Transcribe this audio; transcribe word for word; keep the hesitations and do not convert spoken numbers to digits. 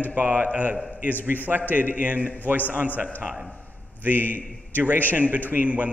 By, uh, is reflected in voice onset time, the duration between when